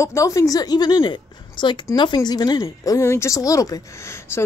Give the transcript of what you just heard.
Nothing's even in it. It's like nothing's even in it. Only just a little bit. So.